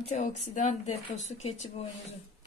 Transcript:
Antioksidan deposu keçiboynuzu.